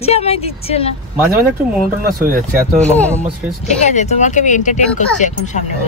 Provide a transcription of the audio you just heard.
আমায় দিচ্ছে না। মাঝে মাঝে একটু মনোটোনাস হয়ে যাচ্ছে, এত লম্বা লম্বা স্ট্রেচ। ঠিক আছে, তোমাকে আমি এন্টারটেইন করছি এখন সামনে।